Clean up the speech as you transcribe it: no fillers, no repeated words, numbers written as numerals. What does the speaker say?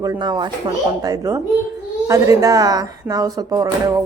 Wash ಮಾಡ್ಕೊತಾ ಇದ್ರು. ಅದರಿಂದ ನಾವು ಸ್ವಲ್ಪ ಹೊರಗಡೆ ಹೋಗಿ.